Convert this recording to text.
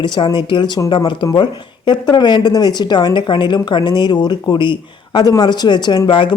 പിടിച്ച് ആ നെറ്റിയിൽ ചുണ്ടമർത്തുമ്പോൾ എത്ര വേണ്ടെന്ന് വെച്ചിട്ട് അവന്റെ കണ്ണിലും കണ്ണുനീര് ഊറിക്കൂടി. അത് മറച്ചു വെച്ചവൻ ബാഗ്.